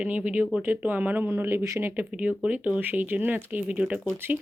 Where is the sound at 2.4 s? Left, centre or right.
Right.